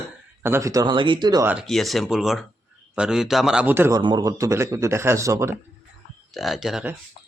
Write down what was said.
আপোনাৰ ভিতৰখন লাগি এইটো দিয়ক আৰু কি আছে চেম্পুল ঘৰ। বাৰু, এইটো আমাৰ আবুতেৰ ঘৰ, মোৰ ঘৰটো বেলেগ, এইটো দেখাই আছোঁ চবতে। এতিয়া থাকে।